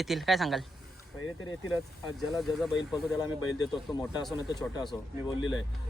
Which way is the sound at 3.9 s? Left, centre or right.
Centre.